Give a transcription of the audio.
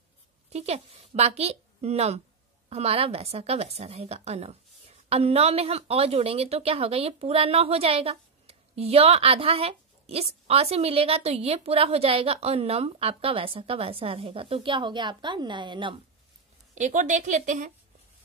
ठीक है, बाकी नम हमारा वैसा का वैसा रहेगा, अनम। अब न में हम अ जोड़ेंगे तो क्या होगा, ये पूरा न हो जाएगा, य आधा है, इस अ से मिलेगा तो ये पूरा हो जाएगा और नम आपका वैसा का वैसा रहेगा, तो क्या हो गया आपका नयनम। एक और देख लेते हैं।